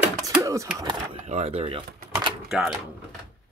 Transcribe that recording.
All right, there we go. Got it.